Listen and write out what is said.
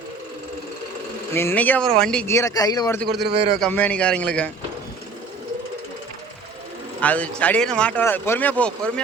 நீ இன்னைக்கே அப்புறம் வண்டி கீரை கையில் உடச்சி கொடுத்துட்டு போயிடுவ கம்பெனிக்காரங்களுக்கு. அது சடீர்னு மாட்ட வராது. பொறுமையாக போ, பொறுமையாக.